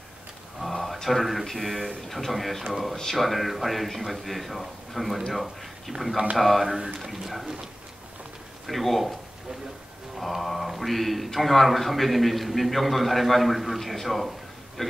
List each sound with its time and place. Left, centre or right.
0.6 s a sound: centre
1.0 s a man's voice: centre
5.9 s speech: centre
6.3 s a man's voice: centre
6.8 s speech: centre
7.1 s a man's voice: centre
8.6 s a man's voice: centre
10.1 s a man's voice: centre
13.7 s a sound: centre